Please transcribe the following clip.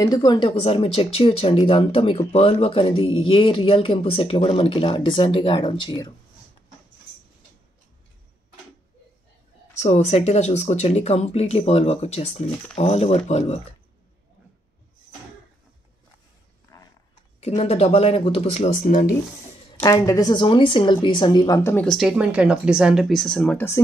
ఎందుకు అంటే ఒకసారి మీరు చెక్ చేయొచ్చండి, ఇదంతా మీకు పర్ల్ వర్క్ అనేది ఏ రియల్ కెంపు సెట్లో కూడా మనకి ఇలా డిజైనరీగా యాడ్ ఆన్ చేయరు. సో సెట్ ఇలా చూసుకోవచ్చండి, completely pearl work వచ్చేస్తుంది మీకు, all over pearl work. కిందంతా డబల్ అయిన గుత్తుపుసులో వస్తుందండి. And this is only single piece అండి. ఇవంతా మీకు statement kind of designer pieces అనమాట.